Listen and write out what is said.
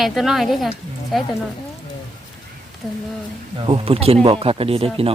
ตัวน้อยเด้จ้ะใช้ตัวน้อย ตัวน้อย โอ้เพิ่นเขียนบอกคักก็ดีเด้พี่น้อง